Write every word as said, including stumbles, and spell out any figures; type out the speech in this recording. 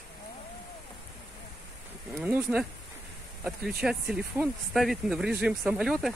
Нужно отключать телефон, ставить в режим самолета.